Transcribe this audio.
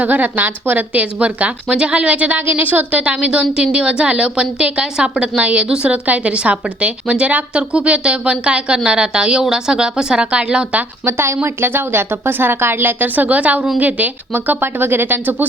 घरात ना आज परत तेच बरं का. म्हणजे हलव्याचे दागिने शोधतोय आम्ही 2-3 दिवस झालं, पण ते काय सापडत नाहीये, दुसरंच काहीतरी सापडते. म्हणजे राग तर खूप येतोय, पण काय करणार आता, एवढा सगळा पसारा काढला होता. मग ताई म्हटलं जाऊ दे आता, पसारा काढलाय तर सगळंच आवरून घेते. मग कपाट वगैरे त्यांचं.